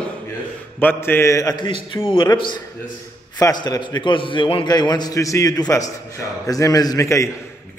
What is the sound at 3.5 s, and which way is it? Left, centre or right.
A man's voice, left.